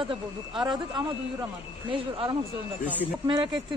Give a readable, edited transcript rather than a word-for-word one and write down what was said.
Da bulduk, aradık ama duyuramadık. Mecbur aramak zorunda kaldık. Çok merak ettim.